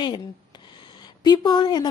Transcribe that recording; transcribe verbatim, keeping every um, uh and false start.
People in the